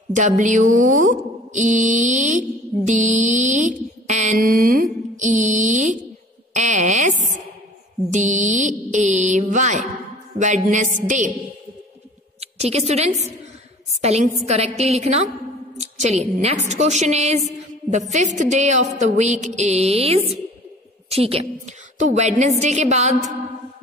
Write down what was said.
WEDNESDAY, Wednesday. ठीक है students, spellings correctly लिखना। चलिए next question is the fifth day of the week is. ठीक है, तो वेडनेसडे के बाद।